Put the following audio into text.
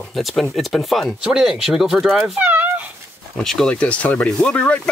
It's been fun. So what do you think? Should we go for a drive? Why don't you go like this? Tell everybody, we'll be right back.